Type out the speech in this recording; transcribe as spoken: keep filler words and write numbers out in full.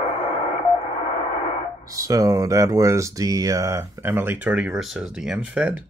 So that was the uh, M L A thirty versus the End Fed.